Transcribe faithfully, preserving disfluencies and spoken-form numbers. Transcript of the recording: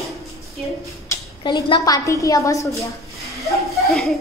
कल इतना पार्टी किया, बस हो गया।